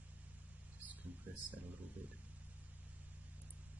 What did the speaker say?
Just compress that a little bit.